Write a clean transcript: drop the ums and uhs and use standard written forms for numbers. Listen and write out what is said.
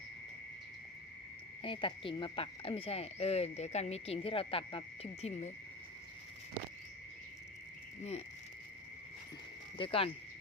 อันนี้ตัดกิ่งมาปัก เอ้ยไม่ใช่ เออ เดี๋ยวกันมีกิ่งที่เราตัดมาทิ่มๆไว้ เนี่ย เดี๋ยวก่อน